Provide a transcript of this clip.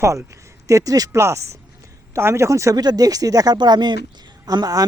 ফল 33 plus. তো আমি যখন ছবিটা দেখছি, দেখার পর আমি